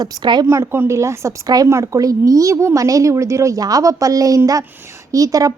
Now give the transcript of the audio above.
Subscribe ಮಾಡ್ಕೊಂಡಿಲ್ಲ, subscribe ಮಾಡ್ಕೊಳ್ಳಿ. ನೀವು ಮನೇಲಿ ಉಳಿದಿರೋ ಯಾವ ಪಲ್ಯೆಯಿಂದ ಈ ಥರ.